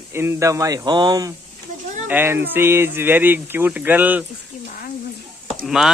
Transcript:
In the my home and she is very cute girl. इसकी मांग।